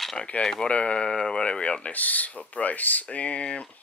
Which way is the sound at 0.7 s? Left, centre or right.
Left.